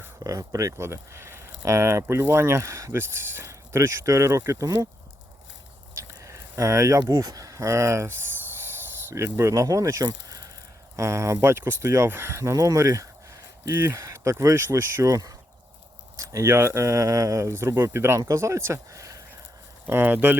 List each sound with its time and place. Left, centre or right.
0.3 s speech: right
3.0 s speech: right
5.9 s speech: right
8.5 s snake: right
10.9 s speech: right
15.1 s speech: right
19.9 s speech: right